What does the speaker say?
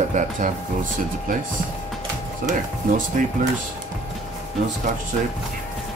That tab goes into place. So there, no staplers, no scotch tape.